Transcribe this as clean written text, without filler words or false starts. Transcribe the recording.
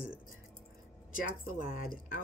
Jack the Lad.